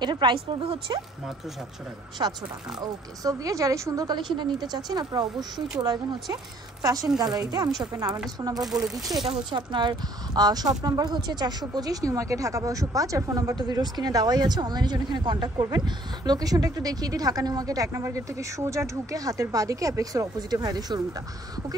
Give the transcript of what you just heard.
এটার প্রাইস পড়বে হচ্ছে মাত্র 700 টাকা। 700 টাকা। ওকে, সো ভিউয়ার, যারা এই সুন্দর কালেকশনটা নিতে চাচ্ছেন আপনারা অবশ্যই চলে আসবেন হচ্ছে ফ্যাশন গ্যালারিতে। আমি শপের নাম, address, phone number বলে দিচ্ছি। এটা হচ্ছে আপনার শপ নাম্বার হচ্ছে 425, নিউ মার্কেট, ঢাকা 1205। আর ফোন নাম্বার তো ভিডিওর স্ক্রিনে দেওয়াই আছে, অনলাইনের জন্য এখানে কন্ট্যাক্ট করবেন। লোকেশনটা একটু দেখিয়ে দিই, ঢাকা নিউ মার্কেট 1 নম্বর গেট থেকে সোজা ঢুকে হাতের বাদিকে অ্যাপেক্সের অপোজিটে ভাইদের শোরুমটা। ওকে।